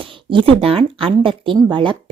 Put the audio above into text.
இதுதான் அண்டத்தின் வள.